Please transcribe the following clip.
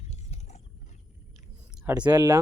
അടിച്ചതെല്ലാം.